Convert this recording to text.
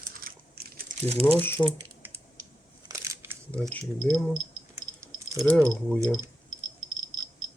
Підношу. Датчик диму. Реагує.